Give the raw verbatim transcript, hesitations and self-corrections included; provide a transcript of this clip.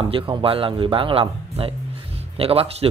Chứ không phải là người bán lầm. Đấy. Nếu các bác được.